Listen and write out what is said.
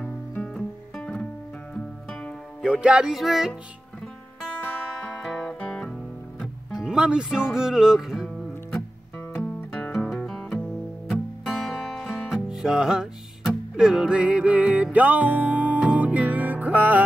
Your daddy's rich, and mommy's so good looking. So hush, little baby, don't you cry.